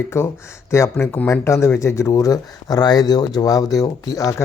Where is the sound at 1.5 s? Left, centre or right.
Left.